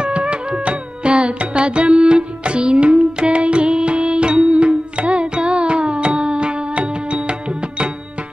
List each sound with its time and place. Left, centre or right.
0.0 s music: right